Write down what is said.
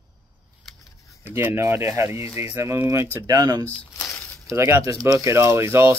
Again, no idea how to use these. Then when we went to Dunham's, because I got this book at Ollie's.